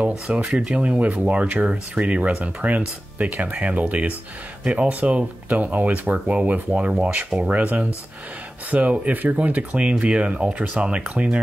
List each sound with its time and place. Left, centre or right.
0.3 s speech: right
6.7 s speech: right